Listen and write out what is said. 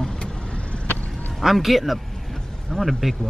I want a big one.